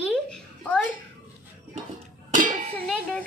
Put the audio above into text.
और उसने।